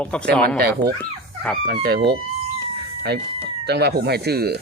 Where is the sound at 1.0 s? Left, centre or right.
Centre.